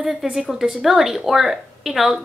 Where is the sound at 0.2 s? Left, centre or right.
Centre.